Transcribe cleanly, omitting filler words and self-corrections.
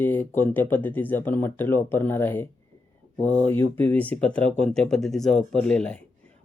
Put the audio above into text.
कोणत्या पद्धतीचं आपण मटेरियल वापरणार आहे व UPVC पत्रा कोणत्या पद्धतीचा वापरलेला आहे.